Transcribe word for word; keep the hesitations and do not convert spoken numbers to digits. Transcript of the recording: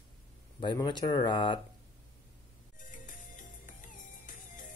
Bye mga charot!